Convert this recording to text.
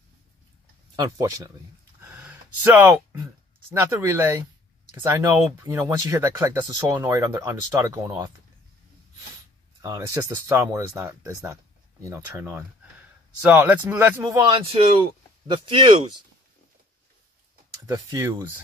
Unfortunately. So it's not the relay, because I know, you know, once you hear that click, that's the solenoid on the starter going off. It's just the starter motor is not, you know, turned on. So let's move on to the fuse. The fuse.